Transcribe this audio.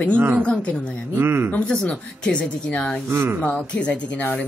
人間関係の悩み、まあ、もちろんその経済的な、まあ、経済的なあれ。